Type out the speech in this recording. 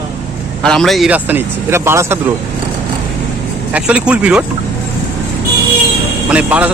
আর আমরা এই রাস্তা নিচ্ছি, এটা Barasat road, actually Kulpi road, মানে।